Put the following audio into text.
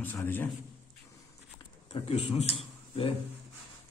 Sadece takıyorsunuz ve